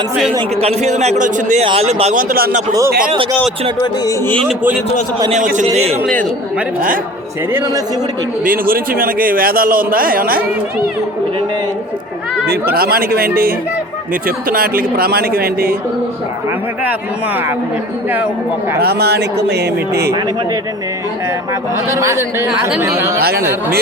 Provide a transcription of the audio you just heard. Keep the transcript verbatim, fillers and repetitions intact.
Confusion ఇంకా confusion ఎక్కడ వచ్చింది? వాళ్ళు భగవంతుడు అన్నప్పుడు కొత్తగా వచ్చినటువంటి ఈయన్ని పూజించవలసిన పని వచ్చింది? శరీరం లేదు మరి. ఆ? శరీరం లేదు శివుడికి. దీని గురించి మనకి వేదాల్లో ఉందా ఏమన్నా? ఏంటండి? దీని ప్రామాణికం ఏంటి? మీరు చెప్తున్న వాటికి ప్రామాణికం ఏంటి? ప్రామాణికం అంటే ఆత్మ ఆత్మ ఒక ప్రామాణికం ఏమిటి? ప్రామాణికం అంటే ఏంటండి? మాకు ఆగండి.